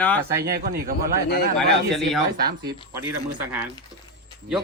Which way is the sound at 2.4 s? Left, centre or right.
Right.